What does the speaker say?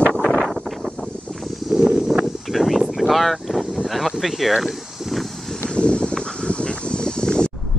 Jeremy's in the car, and I'm over here.